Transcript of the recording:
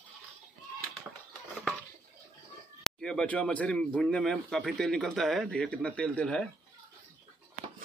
ये बचवा मछली भूनने में काफ़ी तेल निकलता है। देखिए कितना तेल तेल है।